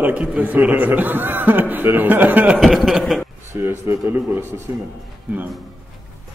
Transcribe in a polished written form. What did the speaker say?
Čitrec. Selimo. Si es de películas de cine. No.